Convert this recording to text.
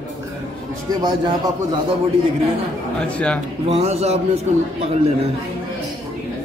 उसके बाद जहाँ पर आपको ज़्यादा बोटी दिख रही है ना, अच्छा, वहाँ से आपने इसको पकड़ लेना है।